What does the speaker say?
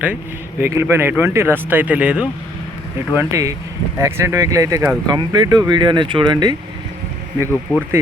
Vehicle పైన ఎటువంటి rust అయితే లేదు, ఎటువంటి యాక్సిడెంట్ వెహికల్ అయితే కాదు. కంప్లీట్ వీడియో అనేది చూడండి, మీకు పూర్తి.